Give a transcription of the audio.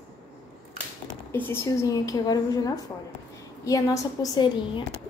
Esse fiozinho aqui agora eu vou jogar fora. E a nossa pulseirinha.